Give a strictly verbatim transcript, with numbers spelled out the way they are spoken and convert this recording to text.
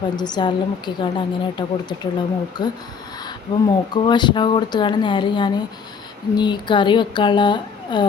പഞ്ചസാരയിൽ മുക്കിക്കാണ്ട് അങ്ങനെ കേട്ടോ കൊടുത്തിട്ടുള്ളത് മോൾക്ക്. അപ്പോൾ മോൾക്ക് ഭക്ഷണം കൊടുത്തുകാണ്ട് നേരെ ഞാൻ ഇനി കറി വെക്കാനുള്ള.